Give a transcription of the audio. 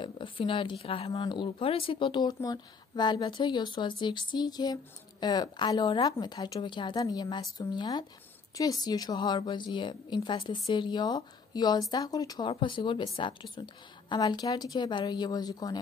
فینال لیگ قهرمانان اروپا رسید با دورتموند و البته یوسوا زیرکزی که علیرغم تجربه کردن یه مصدومیت توی 34 بازی این فصل سری آ 11 گل و 4 پاس گل به ثبت رسوند، عملکردی که برای یه بازیکن.